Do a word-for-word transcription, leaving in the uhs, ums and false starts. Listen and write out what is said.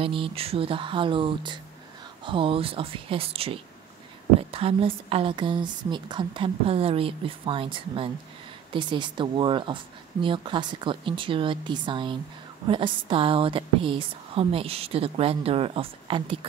Journey through the hallowed halls of history, where timeless elegance meets contemporary refinement. This is the world of neoclassical interior design, where a style that pays homage to the grandeur of antiquity.